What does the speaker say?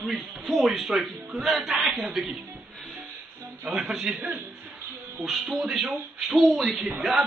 Three, four, you strike kick. Attack, have the kick. わかりました。こう、手刀でしょ。手刀で蹴り。